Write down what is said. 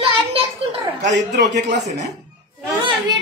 కాదు, ఇద్దరు ఒకే క్లాసేనా?